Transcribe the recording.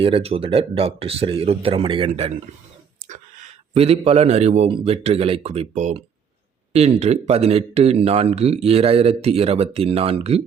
ஜோதிடர் டாக்டர் ஸ்ரீ ருத்ரமணிகண்டன். விதிப்பலன் அறிவோம், வெற்றிகளை குவிப்போம். இன்று 18/4/2024.